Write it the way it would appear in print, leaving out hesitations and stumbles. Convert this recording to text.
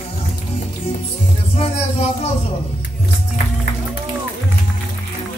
Que suenen esos aplausos.